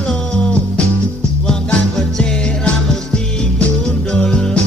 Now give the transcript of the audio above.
Wong kang becik ra mesti gundul.